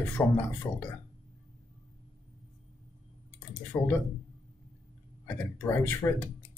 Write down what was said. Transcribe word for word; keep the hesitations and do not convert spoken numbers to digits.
From that folder. From the folder, I then browse for it.